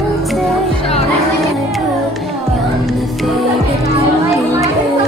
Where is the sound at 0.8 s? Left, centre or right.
Centre.